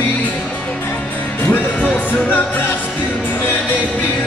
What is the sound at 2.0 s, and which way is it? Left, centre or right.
Music, left.